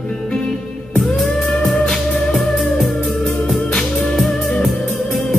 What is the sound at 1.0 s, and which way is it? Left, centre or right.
Music, centre.